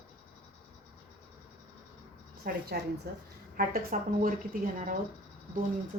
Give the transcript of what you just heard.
4.5 inch. हा Tux आपण वर किती घेणार आहोत? 2 इंच.